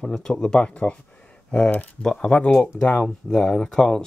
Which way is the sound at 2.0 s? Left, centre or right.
Centre.